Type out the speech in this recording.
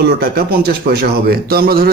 টাকা 50 পয়সা হবে। তো আমরা ধরে